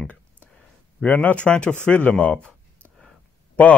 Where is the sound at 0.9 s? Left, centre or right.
Left.